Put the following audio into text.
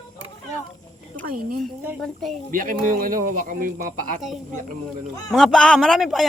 Ito kainin. Biyakin mo yung ano, hawakan mo yung mga paa, tapos biyakin mo ganun. Mga paa, marami pa.